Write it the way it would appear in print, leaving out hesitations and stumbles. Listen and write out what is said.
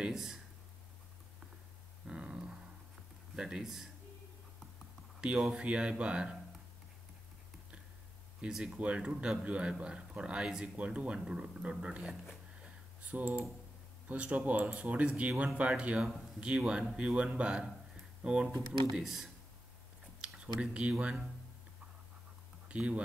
Is that is T of Vi bar is equal to Wi bar for I is equal to 1 to dot dot n. So first of all, so what is given part here? Given V1 bar. I want to prove this. So what is given? Given.